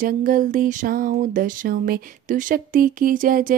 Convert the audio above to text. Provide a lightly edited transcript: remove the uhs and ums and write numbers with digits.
जंगल दी छाऊं दशमें, तू शक्ति की जय जय।